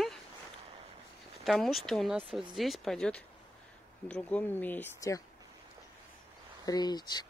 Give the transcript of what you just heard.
Потому что у нас вот здесь пойдет в другом месте речка.